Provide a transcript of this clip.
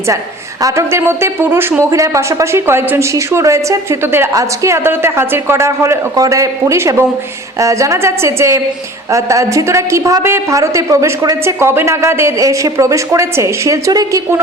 যান। আটকদের মধ্যে পুরুষ, মহিলার পাশাপাশি কয়েকজন শিশু রয়েছে। ধৃতদের আজকে আদালতে হাজির করে পুলিশ এবং জানা যাচ্ছে যে ধৃতরা কিভাবে ভারতে প্রবেশ করেছে, কবে নাগাদ এসে প্রবেশ করেছে, শিলচরে কি কোনো